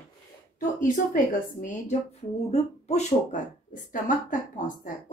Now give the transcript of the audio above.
तो इसोफेगस में जब फूड पुश होकर स्टमक तक पहुंचता है,